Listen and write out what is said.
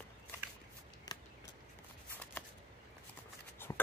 Some